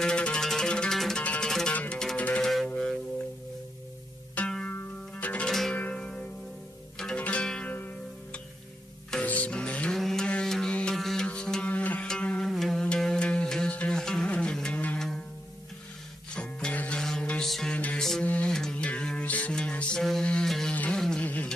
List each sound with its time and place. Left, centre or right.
0.0 s music: centre
1.2 s music: centre
2.4 s music: centre
4.4 s music: centre
4.6 s music: centre
5.5 s music: centre
7.0 s zither: centre
9.1 s music: centre
16.3 s music: centre
17.7 s music: centre